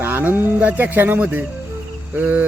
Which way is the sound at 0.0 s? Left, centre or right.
Right.